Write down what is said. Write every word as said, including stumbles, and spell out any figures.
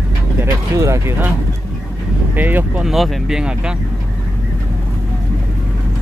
Derechura quizás. Ellos conocen bien acá.